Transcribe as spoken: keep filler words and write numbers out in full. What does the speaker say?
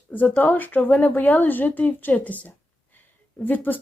За те, що ви не боялись жити і вчитися. Відпустили.